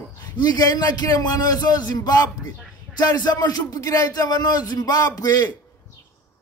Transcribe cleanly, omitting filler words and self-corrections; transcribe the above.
Nyika inakire mwana wese weZimbabwe. Tarisa mashupikiro aita vana veZimbabwe.